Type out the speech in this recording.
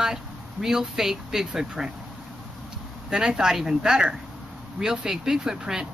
Real fake Bigfoot print. Then I thought even better. Real fake Bigfoot print.